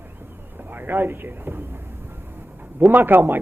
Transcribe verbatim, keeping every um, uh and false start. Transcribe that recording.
Ayrı ayrı şeyler. Bu makama.